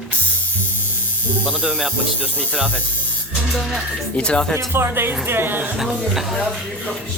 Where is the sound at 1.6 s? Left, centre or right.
Centre.